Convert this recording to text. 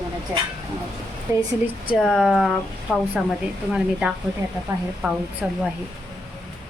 Specially पावसामध्ये तुम्हाला मी दाखवते. आता बाहेर पाऊस चालू आहे.